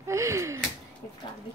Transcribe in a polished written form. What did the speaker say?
It can't be.